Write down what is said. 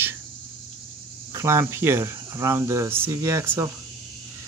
Clamp here around the CV axle.